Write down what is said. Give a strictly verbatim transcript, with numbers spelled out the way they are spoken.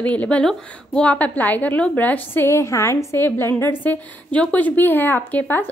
Available हो वो आप अप्लाई कर लो, ब्रश से, हैंड से, ब्लेंडर से, जो कुछ भी है आपके पास।